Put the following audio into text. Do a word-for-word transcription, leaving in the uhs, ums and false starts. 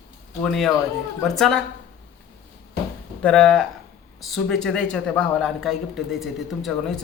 कोण यावं ते. बरं चला, तर अं, शुभेच्छा द्यायच्या त्या भावाला आणि काय गिफ्ट द्यायचं ते तुमच्याकडून.